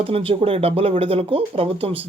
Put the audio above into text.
నుంచి కూడా ఈ డబ్బుల విడుదలకు ప్రభుత్వం.